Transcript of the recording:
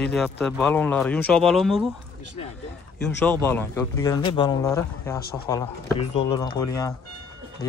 Deyilyapti. Balonlari yumshoq balonmi bu? Yumshoq balon. Ko'rib turganingdek, balonlari yaxshi holat. 100 dollardan qo'yilgan.